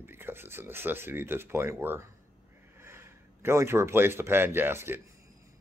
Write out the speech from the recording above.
Because it's a necessity at this point, we're going to replace the pan gasket.